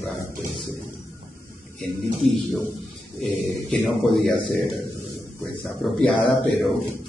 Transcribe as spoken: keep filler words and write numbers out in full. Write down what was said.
Pues, en litigio, eh, que no podía ser pues apropiada, pero.